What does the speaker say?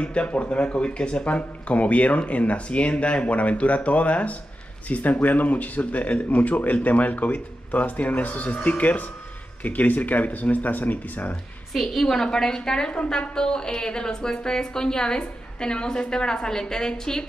Ahorita por tema de COVID, que sepan, como vieron en Hacienda, en Buenaventura, todas sí están cuidando muchísimo mucho el tema del COVID. Todas tienen estos stickers, que quiere decir que la habitación está sanitizada. Sí, y bueno, para evitar el contacto de los huéspedes con llaves, tenemos este brazalete de chip.